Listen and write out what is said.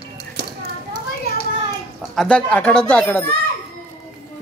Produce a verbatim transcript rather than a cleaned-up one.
అద్ద అక్కడొద్దు, అక్కడొద్దు.